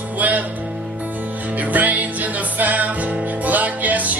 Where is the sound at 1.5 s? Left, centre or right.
Right.